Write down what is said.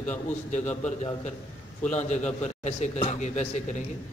उस जगह पर जाकर फलां जगह पर ऐसे करेंगे वैसे करेंगे।